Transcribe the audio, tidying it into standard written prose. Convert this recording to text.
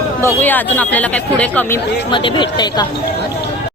बघूया अजून आपल्याला काय पुढे कमी मध्ये भेटतंय का.